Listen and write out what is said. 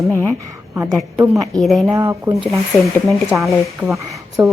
That ఏదైనా కొంచెం నాకు సెంటిమెంట్ చాలా ఎక్కువ. సో.